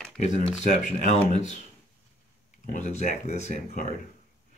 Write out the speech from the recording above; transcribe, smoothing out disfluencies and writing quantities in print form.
Here's an Inception Elements. Almost exactly the same card.